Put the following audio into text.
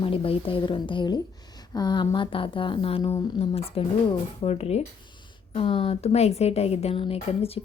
ಮಾಡಿ ಬೈತಾಯಿದ್ರು ಅಂತ ಹೇಳಿ ಅಮ್ಮ, ತಾತ, ನಾನು, ನಮ್ಮ ಹಸ್ಬೆಂಡು ಹೊರಟ್ರಿ. ತುಂಬ ಎಕ್ಸೈಟ್ ಆಗಿದ್ದೆ ನಾನು, ಯಾಕಂದರೆ ಚಿಕ್ಕ.